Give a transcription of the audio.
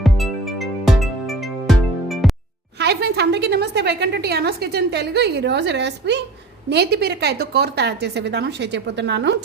Hi friends, అందరికీ నమస్తే. Welcome to Tiana's kitchen Telugu. ఈరోజు రెసిపీ నేతి బీరకాయతో కూర తయారు చేసే విధానం షేర్ చేయబోతున్నాను.